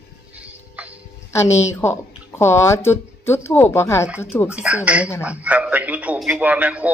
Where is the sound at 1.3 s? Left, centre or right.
Centre.